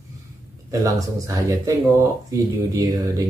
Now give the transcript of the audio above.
Kita langsung saja tengok video dia.